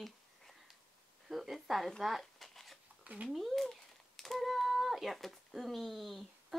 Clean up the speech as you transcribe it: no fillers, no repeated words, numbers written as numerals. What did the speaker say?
Who is that? Is that Umi? Ta-da! Yep, it's Umi.